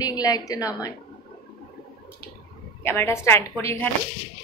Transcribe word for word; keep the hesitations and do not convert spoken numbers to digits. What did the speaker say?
Ring লাইটটা নামাই, ক্যামেরাটা স্ট্যান্ড করি এখানে।